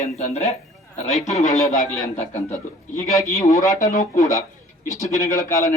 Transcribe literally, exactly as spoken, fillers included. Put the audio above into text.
ಅಂತಂದ್ರೆ ರೈತರಿಗೆ ಒಳ್ಳೇದಾಗ್ಲಿ ಅಂತಕ್ಕಂಥದ್ದು. ಹೀಗಾಗಿ ಈ ಹೋರಾಟನೂ ಕೂಡ ಇಷ್ಟು ದಿನಗಳ ಕಾಲ.